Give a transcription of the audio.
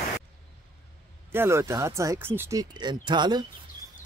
Ja Leute, Harzer Hexenstieg in Thale.